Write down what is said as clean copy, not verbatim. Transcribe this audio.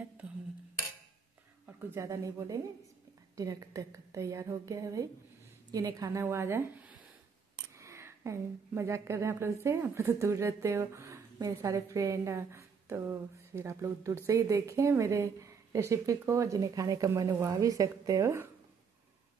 तो हम और कुछ ज़्यादा नहीं बोलेंगे। डिनर तक तैयार हो गया है भाई, जिन्हें खाना हुआ आ जाए। मजाक कर रहे हैं आप लोग से, आप लोग तो दूर रहते हो मेरे सारे फ्रेंड, तो फिर आप लोग दूर से ही देखें मेरे रेसिपी को, जिन्हें खाने का मन हुआ आ भी सकते हो।